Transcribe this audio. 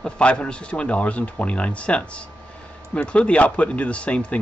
of $561.29. I'm going to include the output and do the same thing.